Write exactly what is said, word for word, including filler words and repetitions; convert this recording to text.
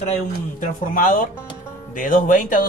Trae un transformador de doscientos veinte a.